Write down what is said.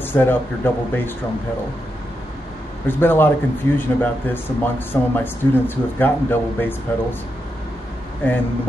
Set up your Doublebase drum pedal. There's been a lot of confusion about this amongst some of my students who have gotten double bass pedals and